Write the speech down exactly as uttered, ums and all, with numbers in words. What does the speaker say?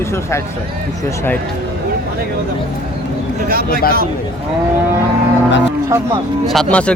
দুশো ষাট। দুশো ষাট। সাত মাস। সাত মাসের।